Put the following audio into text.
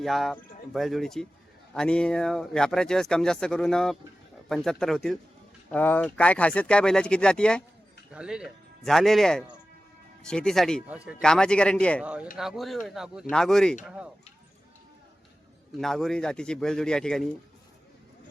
या बैलजोडीची आणि व्यापाऱ्याच्या वेळेस कमी जास्त करून 75 होतील. काय खासियत काय बैलाची? किती जाती आहे? झालेले आहे. झालेली आहे. शेतीसाठी? हो, शेती. कामाची गॅरंटी आहे? हो, हे नागोरी होय, नागोरी. नागोरी. हो. नागोरी जातीची बैलजोडी या ठिकाणी.